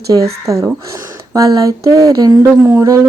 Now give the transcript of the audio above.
చేస్తారు. వాళ్ళైతే 2 మూరలు.